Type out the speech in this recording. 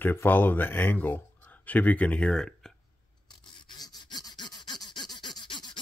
To follow the angle. See if you can hear it.